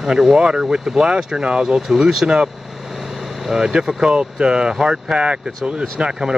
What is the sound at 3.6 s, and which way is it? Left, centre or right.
Speech, centre.